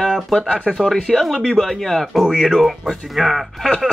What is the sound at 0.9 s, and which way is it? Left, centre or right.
Speech, centre.